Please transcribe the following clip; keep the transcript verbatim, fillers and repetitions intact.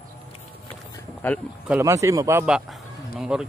Kal- kalamansi mababa. Mga.